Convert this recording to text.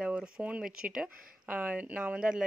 ஒரு ஃபோன் வச்சுட்டு நான் வந்து அதில்.